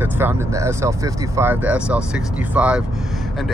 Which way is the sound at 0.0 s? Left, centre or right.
Centre.